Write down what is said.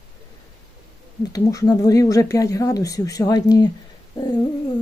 Тому що на дворі вже 5 градусів. Сьогодні.